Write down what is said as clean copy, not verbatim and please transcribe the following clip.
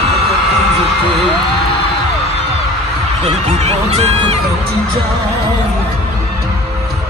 When people take advantage of you.